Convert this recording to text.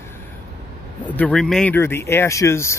The remainder, the ashes